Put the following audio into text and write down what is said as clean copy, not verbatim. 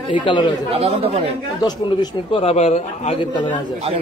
এই কালার হয়ে যায়। আধা ঘন্টা পরে? 10-15-20 মিনিট পর আবার আগের কালার হয়ে যায়।